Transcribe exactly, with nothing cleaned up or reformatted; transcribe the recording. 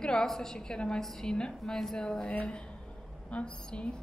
Grossa, achei que era mais fina, mas ela é assim.